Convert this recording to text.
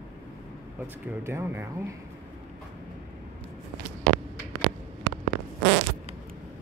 Let's go down now.